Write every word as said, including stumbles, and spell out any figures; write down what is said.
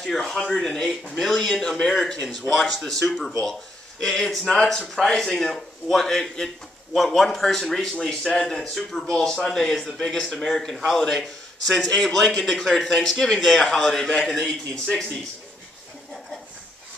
Year, one hundred eight million Americans watched the Super Bowl. It's not surprising that what it, it what one person recently said, that Super Bowl Sunday is the biggest American holiday since Abe Lincoln declared Thanksgiving Day a holiday back in the eighteen sixties.